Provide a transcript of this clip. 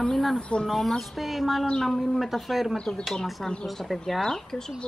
Να μην αγχωνόμαστε ή μάλλον να μην μεταφέρουμε το δικό μας άγχος στα παιδιά. Και όσο